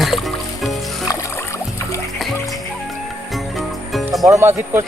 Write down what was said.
বড় মাছ হিট করছে।